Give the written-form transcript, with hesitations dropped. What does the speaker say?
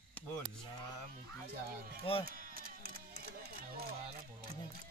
Bola mungkin. Wah.